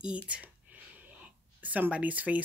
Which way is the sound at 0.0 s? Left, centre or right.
Centre.